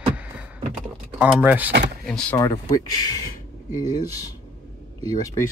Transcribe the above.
Armrest, inside of which is the USB